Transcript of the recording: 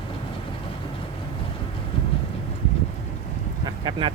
แคปหน้า